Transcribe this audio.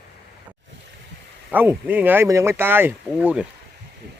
เอ้า นี่ไงมันยังไม่ตาย ปูเนี่ย